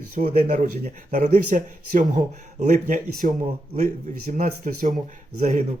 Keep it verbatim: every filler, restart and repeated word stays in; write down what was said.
Свого день народження. Народився сьомого липня і сьомого вісімнадцятого сьомого загинув.